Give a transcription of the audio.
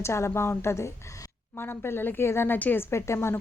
చాలా బాగుంటుంది. మనం పిల్లలకి ఏదైనా చేసి పెట్టామనుకో.